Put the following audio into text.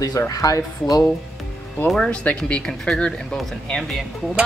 These are high flow blowers that can be configured in both an ambient cool